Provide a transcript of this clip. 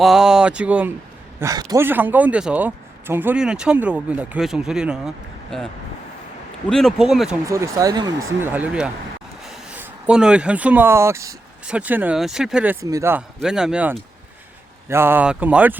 와, 지금 도시 한가운데서 종소리는 처음 들어봅니다. 교회 종소리는. 예. 우리는 복음의 종소리 사이렌을 믿습니다. 할렐루야. 오늘 현수막 설치는 실패를 했습니다. 왜냐면 야, 그 마을.